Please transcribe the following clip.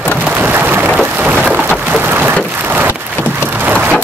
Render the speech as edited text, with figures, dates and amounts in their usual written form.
(no speech)